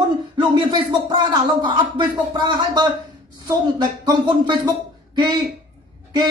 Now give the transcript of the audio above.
នលោកមាន Facebook ប្រើដល់លោកក៏អត់ Facebook ប្រើហើយបើសូមតែក្រុមហ៊ុន Facebook គេ។